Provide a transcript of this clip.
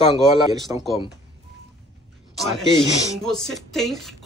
Angola, eles estão como? Olha, Ok. Você tem que.